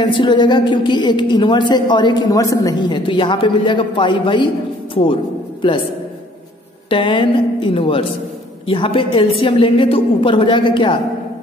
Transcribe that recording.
Cancel हो जाएगा क्योंकि एक इनवर्स है और एक इनवर्स नहीं है, तो यहाँ पे मिल जाएगा pi by 4 plus tan inverse. यहाँ पे एलसीएम लेंगे तो ऊपर हो जाएगा क्या?